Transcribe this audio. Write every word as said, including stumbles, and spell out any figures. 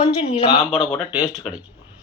கொஞ்சம் நீளமாக காம்போட போட்டால் டேஸ்ட் கிடைக்கும்.